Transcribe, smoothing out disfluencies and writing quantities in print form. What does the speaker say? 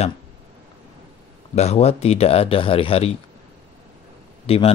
Bahwa tidak ada hari-hari di mana